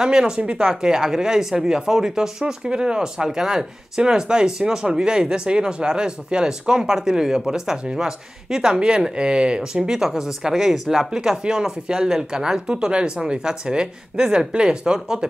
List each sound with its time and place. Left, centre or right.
0.0 s speech: centre
0.4 s speech: right